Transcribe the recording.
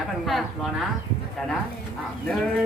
รอนะแต่นะหนึ่ง